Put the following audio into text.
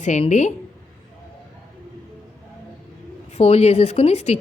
చేసేయండి. ఫోల్డ్ చేసేసుకుని స్టిచ్.